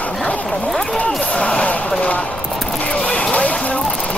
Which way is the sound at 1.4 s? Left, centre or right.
Left.